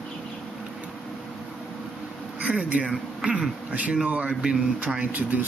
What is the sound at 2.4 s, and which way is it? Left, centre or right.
A man's voice, right.